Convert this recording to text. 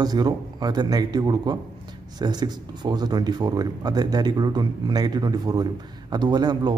0, അത് നെഗറ്റീവ് കൊടുക്കുക. 6 4 24 വരും. അത് that equal to negative 24 വരും. അതുപോലെ നമ്മൾ.